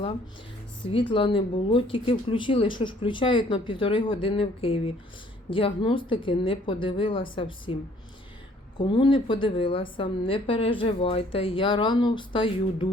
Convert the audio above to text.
Світла не було, тільки включили, що ж включають на 1,5 години в Києві. Діагностики не подивилася всім. Кому не подивилася, не переживайте, я рано встаю.